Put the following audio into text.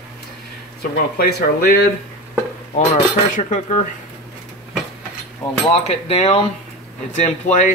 So we're going to place our lid on our pressure cooker. I'll lock it down. It's in play.